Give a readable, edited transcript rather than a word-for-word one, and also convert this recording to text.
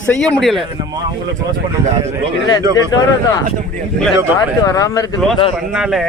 செய்ய முடியல. நம்ம அவங்கள க்ளோஸ் பண்ண முடியாது. இல்ல, இந்த டோரை தான். காற்று வராம இருக்கிற க்ளோஸ் பண்ணாலே.